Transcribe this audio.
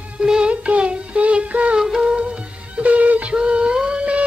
मैं कैसे कहूँ दिल झूमे।